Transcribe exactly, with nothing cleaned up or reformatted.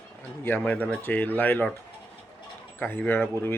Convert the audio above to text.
आणि या मैदानाचे लायलॉट काही वेळापूर्वी.